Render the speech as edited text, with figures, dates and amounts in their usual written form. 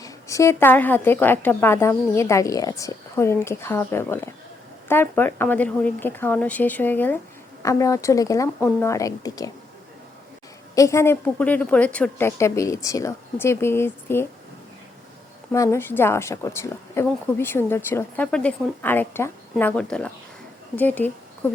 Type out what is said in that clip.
সে তার হাতে কয়েকটা বাদাম নিয়ে দাঁড়িয়ে আছে হরিণকে খাওয়াবে বলে। তারপর আমাদের হরিণকে খাওয়ানো শেষ হয়ে গেলে আমরা চলে গেলাম অন্য আর একদিকে। এখানে পুকুরের উপরে ছোট্ট একটা ব্রিজ ছিল, যে ব্রিজ দিয়ে মানুষ যাওয়া আসা করছিল এবং খুবই সুন্দর ছিল। তারপর দেখুন আর একটা নাগরদোলা, যেটি খুবই।